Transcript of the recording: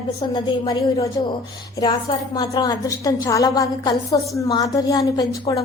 కనిపిస్తున్నది. మరియు ఈరోజు ఈ రాశి వారికి మాత్రం అదృష్టం చాలా బాగా కలిసి వస్తుంది. మాధుర్యాన్ని పెంచుకోవడం.